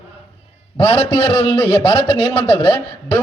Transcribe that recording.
ಭಾರತೀಯರಲ್ಲಿ ಭಾರತ ಏನ್ ಮಾಡ್ತಂದ್ರೆ.